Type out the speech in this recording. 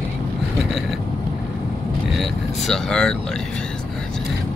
Yeah, it's a hard life, isn't it?